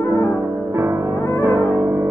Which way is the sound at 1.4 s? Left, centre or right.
Right.